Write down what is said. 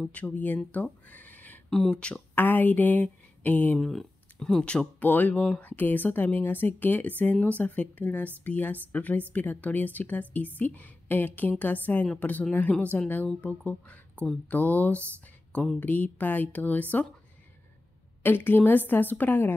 Mucho viento, mucho aire, mucho polvo, que eso también hace que se nos afecten las vías respiratorias, chicas. Y sí, aquí en casa en lo personal hemos andado un poco con tos, con gripa y todo eso. El clima está súper agradable.